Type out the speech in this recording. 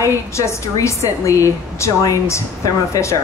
I just recently joined Thermo Fisher.